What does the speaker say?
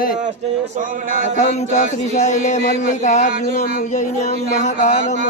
અખમ ચ શ્રીશૈલે મલ્લિકાર્જુનમ ઉજ્જયિન્યાં મહાકાલમ.